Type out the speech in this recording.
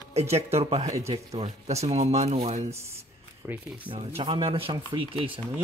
Ejector pa, ejector. Tapos yung mga manuals. Free case. No, tsaka meron siyang free case. Ano?